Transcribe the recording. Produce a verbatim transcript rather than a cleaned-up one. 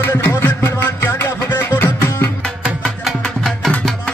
मोहसिन पहलवान जानिया फकरे कोट।